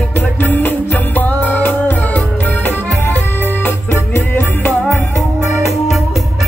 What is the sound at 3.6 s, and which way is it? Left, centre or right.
Music, left.